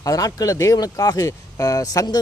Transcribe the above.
அந்த நாட்களில் தேவனுக்காக சங்க.